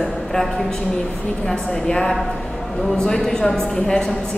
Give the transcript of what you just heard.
Para que o time fique na Série A, dos 8 jogos que restam, precisa